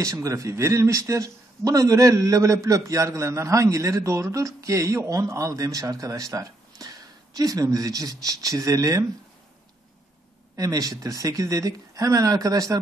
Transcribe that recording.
Etkileşim grafiği verilmiştir. Buna göre löp löp löp yargılarından hangileri doğrudur? G'yi 10 al demiş arkadaşlar. Cismimizi çizelim. M eşittir 8 dedik. Hemen arkadaşlar.